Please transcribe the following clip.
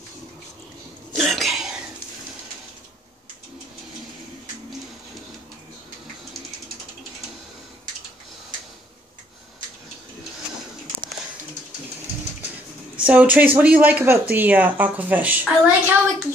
Okay. So, Trace, what do you like about the Aquafish? I like how it